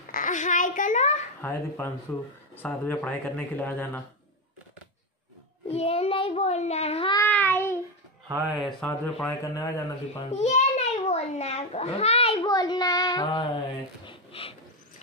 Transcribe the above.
हाय करो। हाय दीपांशु, 7 बजे पढ़ाई करने के लिए आ जाना। ये नहीं बोलना है, हाय। हाय, 7 बजे पढ़ाई करने आ जाना दीपांशु। ये नहीं बोलना है, हाय बोलना। हाय।